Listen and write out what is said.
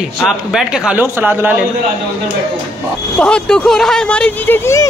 आप बैठ के खा लो, सलाद वलाद ले लो। बहुत दुख हो रहा है हमारे जीजा जी।